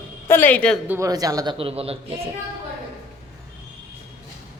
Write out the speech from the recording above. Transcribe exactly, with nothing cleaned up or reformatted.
তাহলে এইটা দুবার হয়েছে, আলাদা করে বলার কি আছে?